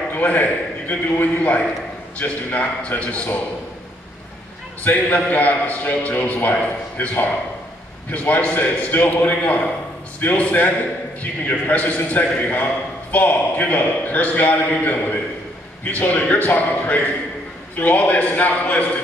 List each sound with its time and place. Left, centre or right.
0.1 s a man's voice: left
4.8 s a man's voice: left